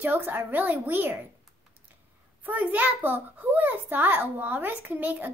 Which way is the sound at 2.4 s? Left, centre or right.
Right.